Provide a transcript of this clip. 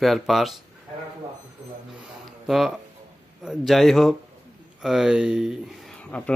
Spare parts. তো যাই হোক, এই আপনারা।